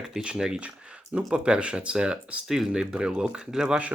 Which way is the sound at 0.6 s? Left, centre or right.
Right.